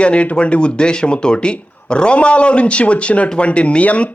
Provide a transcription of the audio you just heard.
అనేటువంటి ఉద్దేశముతోటి రోమాలో నుంచి వచ్చినటువంటి.